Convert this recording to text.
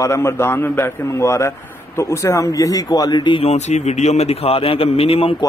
रहा है, मर्दान में बैठ के मंगवा रहा है, तो उसे हम यही क्वालिटी जो सी वीडियो में दिखा रहे हैं कि मिनिमम।